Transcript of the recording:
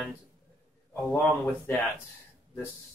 And along with that, this